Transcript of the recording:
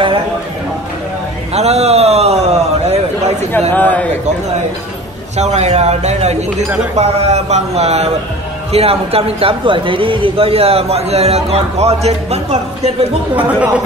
Hello, đây phải quay sinh nhật thầy, có người sau này là đây là những cái thước băng mà khi nào 108 tuổi thầy đi thì coi như là mọi người là còn có trên, vẫn còn trên Facebook mà.